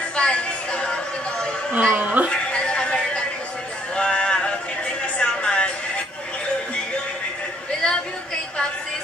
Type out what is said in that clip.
Fans sa mga Pinoy. Oh. Kahit ano, American po sila. Wow, okay, thank you so much. We love you, K-pop sis.